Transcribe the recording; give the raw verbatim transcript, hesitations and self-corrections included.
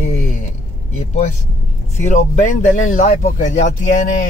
Y, y pues, si los ven, denle like porque ya tiene.